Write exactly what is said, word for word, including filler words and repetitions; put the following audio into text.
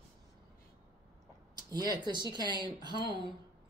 Yeah, 'cause she came home.